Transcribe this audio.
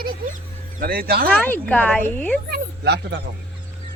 Hi guys. লাস্টে দেখাবো।